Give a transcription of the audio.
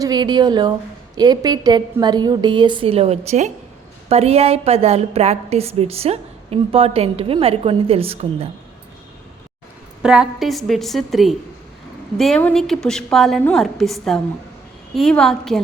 వీడియోలో AP TET మరియు డిఎస్సిలో వచ్చే పర్యాయ పదాలు ప్రాక్టీస్ బిట్స్ ఇంపార్టెంట్వి మరికొన్ని తెలుసుకుందాం. Practice bits 3. దేవునికి పుష్పాలను అర్పిస్తాము. ఈ వాక్యం.